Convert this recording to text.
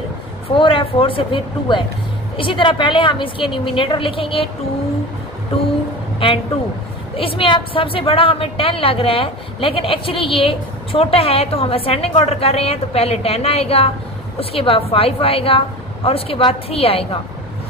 4 है, 4 से फिर 2 है। इसी तरह पहले हम इसके न्यूमिनेटर लिखेंगे 2, 2 एंड 2। तो इसमें अब सबसे बड़ा हमें 10 लग रहा है, लेकिन एक्चुअली ये छोटा है तो हम असेंडिंग ऑर्डर कर रहे हैं, तो पहले 10 आएगा, उसके बाद 5 आएगा और उसके बाद 3 आएगा।